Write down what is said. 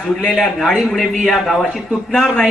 जुडलेल्या नाडीमुळे मी या गावाशी तुटणार नाही.